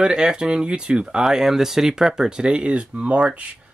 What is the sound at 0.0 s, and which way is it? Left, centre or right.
Speech, centre.